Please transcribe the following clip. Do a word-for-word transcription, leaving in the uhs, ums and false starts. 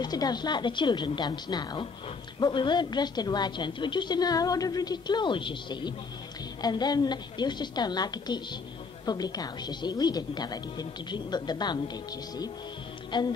Used to dance like the children dance now, but we weren't dressed in white or anything, we were just in our ordinary clothes, you see. And then they used to stand like at each public house, you see. We didn't have anything to drink, but the band did, you see. And